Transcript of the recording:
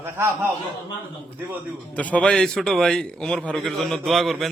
তো সবাই এই ছোট ভাই ওমর ফারুকের জন্য দোয়া করবেন।